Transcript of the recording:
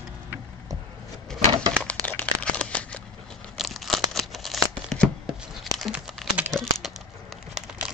Okay.